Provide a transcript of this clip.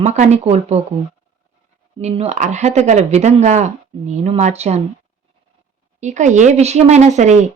నమ్మకాన్ని కోల్పోకు. నిన్ను అర్హత గల విధంగా నేను మార్చాను. ఇక ఏ విషయమైనా సరే.